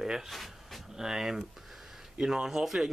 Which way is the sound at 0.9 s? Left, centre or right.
Centre.